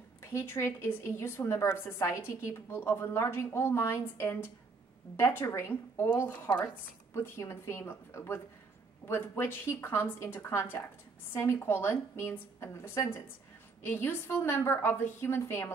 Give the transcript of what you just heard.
Patriot is a useful member of society capable of enlarging all minds and bettering all hearts with human with which he comes into contact. Semicolon means another sentence. A useful member of the human family.